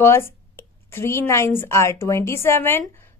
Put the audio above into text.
Because 3 nines are 27.